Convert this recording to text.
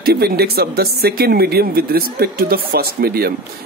Index of the second medium with respect to the first medium.